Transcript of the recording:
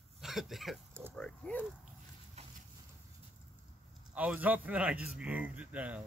Damn, it fell right in. I was up and then I just moved it down.